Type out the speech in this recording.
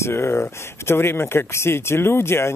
В то время как все эти люди,